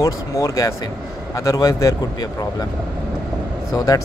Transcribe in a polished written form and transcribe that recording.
Force more gas in, otherwise there could be a problem. So that's